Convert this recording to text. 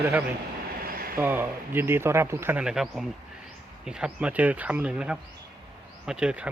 นะครับนี่ ก็ยินดีต้อนรับทุกท่านนะครับ ผม นี่ครับ มาเจอคำหนึ่งนะครับ มาเจอคำ